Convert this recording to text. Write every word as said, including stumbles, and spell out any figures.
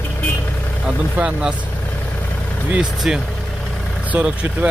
А Донфен у нас двісті сорок чотири.